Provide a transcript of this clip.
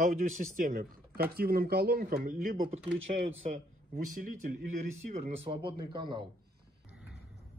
Аудиосистеме к активным колонкам, либо подключаются в усилитель или ресивер на свободный канал.